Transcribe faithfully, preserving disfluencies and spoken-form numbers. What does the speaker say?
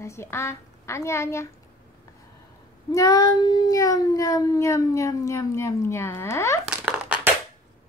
다시 아, 아니야, 아니야. 냠냠냠냠냠냠냠냠.